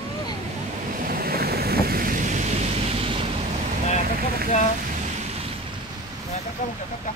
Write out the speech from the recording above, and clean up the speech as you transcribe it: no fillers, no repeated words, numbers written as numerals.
자, 깎아먹자. 자, 깎아먹자, 깎아.